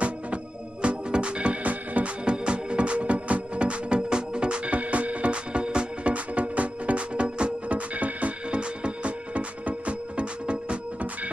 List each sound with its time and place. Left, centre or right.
0.8 s music: right
2.2 s music: right
6.1 s music: right